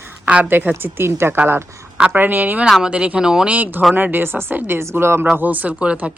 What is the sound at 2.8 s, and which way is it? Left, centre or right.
Speech, centre.